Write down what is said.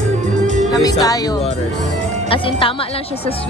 Kami tayo. Waters. As in, tama lang siya sa